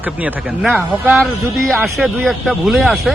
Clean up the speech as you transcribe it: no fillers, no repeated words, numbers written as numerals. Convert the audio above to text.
নিয়ে থাকেন? না, হকার যদি আসে দুই একটা ভুলে আসে।